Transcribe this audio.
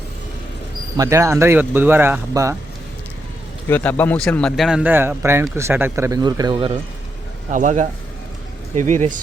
ಮಧ್ಯಾಹ್ನ ಅಂದರೆ ಇವತ್ತು ಬುಧವಾರ ಹಬ್ಬ. ಇವತ್ತು ಹಬ್ಬ ಮುಗಿಸ್ಕೊಂಡು ಮಧ್ಯಾಹ್ನದಿಂದ ಪ್ರಯಾಣಿಕರು ಸ್ಟಾರ್ಟ್ ಆಗ್ತಾರೆ ಬೆಂಗಳೂರು ಕಡೆ ಹೋಗೋರು. ಆವಾಗ ಹೆವಿ ರಶ್.